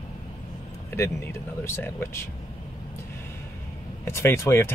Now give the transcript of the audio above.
I didn't need another sandwich. It's fate's way of